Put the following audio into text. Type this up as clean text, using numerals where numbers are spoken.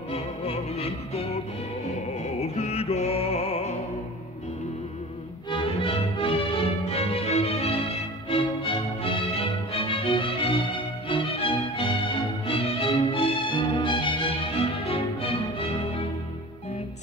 Dort aufgegangen.